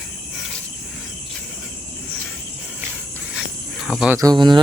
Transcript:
আপাতত বন্ধুরা।